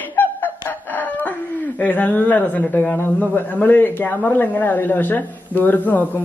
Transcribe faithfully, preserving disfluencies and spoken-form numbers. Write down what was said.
നല്ല രസമുണ്ട് കേട്ടോ കാണാൻ. ഒന്ന് നമ്മള് ക്യാമറയിൽ എങ്ങനെ അറിയില്ല, പക്ഷെ ദൂരത്ത് നോക്കുമ്പോ.